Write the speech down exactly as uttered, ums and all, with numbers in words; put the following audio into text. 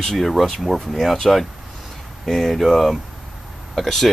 Usually it rusts more from the outside. And um, like I said,